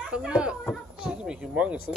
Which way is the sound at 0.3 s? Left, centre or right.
Centre.